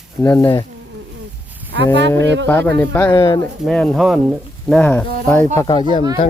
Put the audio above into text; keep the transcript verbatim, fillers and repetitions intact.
นั่นแน่ เออป้าบัดนี้ป้าเออแม่นฮ้อนนะฮะไปพาเขาเยี่ยมทั้ง